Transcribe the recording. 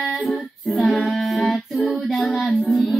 Satu dalam.